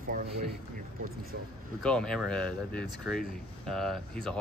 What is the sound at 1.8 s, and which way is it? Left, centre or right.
Speech, centre.